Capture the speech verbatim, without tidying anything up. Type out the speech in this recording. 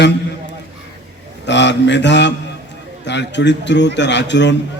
তার মেধা, তার চরিত্র, তার আচরণ।